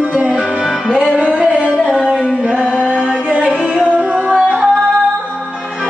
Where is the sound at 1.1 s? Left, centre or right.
Right.